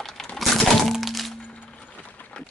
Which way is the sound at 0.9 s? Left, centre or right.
Centre.